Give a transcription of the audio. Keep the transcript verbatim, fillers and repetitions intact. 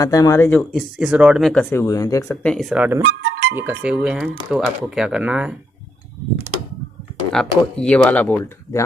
आता है हमारे जो इस इस रॉड में कसे हुए हैं, देख सकते हैं इस रॉड में ये कसे हुए हैं। तो आपको क्या करना है, आपको ये वाला बोल्ट ध्यान।